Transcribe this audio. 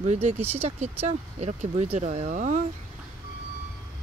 물들기 시작했죠? 이렇게 물들어요.